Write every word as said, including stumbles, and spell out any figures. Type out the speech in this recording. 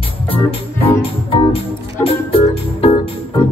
(no speech)